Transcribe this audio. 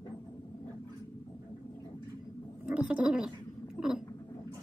All these freaking everywhere. Look at him.